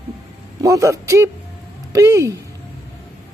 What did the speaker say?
Motor GP.